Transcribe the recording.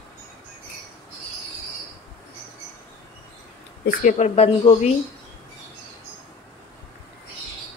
इसके ऊपर बंद गोभी।